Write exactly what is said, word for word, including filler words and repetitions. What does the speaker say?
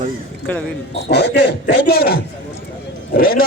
ఇక్కడ వీళ్ళు. Okay, thank you అన్న. రెండో.